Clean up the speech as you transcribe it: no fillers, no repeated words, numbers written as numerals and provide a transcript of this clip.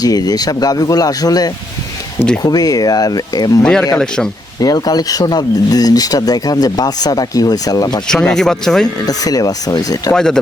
জি জি, এসব গাভীগুলো আসলে খুবই Rare collection. Real collection. আর জিনিসটা দেখান যে বাচ্চাটা কি হয়েছে, আল্লাহ পাক। সঙ্গে কি বাচ্চা ভাই? এটা ছেলে বাচ্চা হয়েছে এটা। কয় দাঁতে?